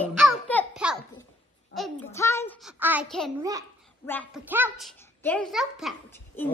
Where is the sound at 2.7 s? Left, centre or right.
Centre.